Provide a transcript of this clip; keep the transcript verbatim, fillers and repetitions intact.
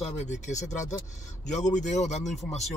Sabe de qué se trata. Yo hago videos dando información.